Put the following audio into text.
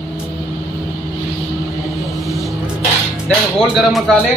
Then whole garam masale.